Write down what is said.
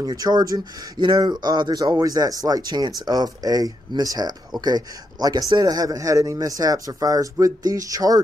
You're charging, you know, there's always that slight chance of a mishap. Okay, like I said, I haven't had any mishaps or fires with these chargers.